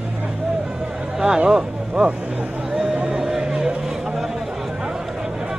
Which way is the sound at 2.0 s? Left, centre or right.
Right.